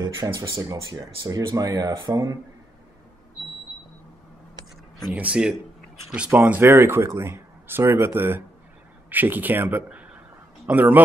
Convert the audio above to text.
Transfer signals here. So here's my phone, and you can see it responds very quickly. Sorry about the shaky cam, but on the remote.